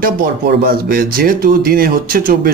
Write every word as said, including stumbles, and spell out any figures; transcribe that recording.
পর পর বাজবে, যেহেতু দিনে হচ্ছে চব্বিশ।